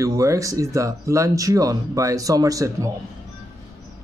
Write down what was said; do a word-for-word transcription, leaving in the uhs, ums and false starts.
Works is The Luncheon by Somerset Maugham.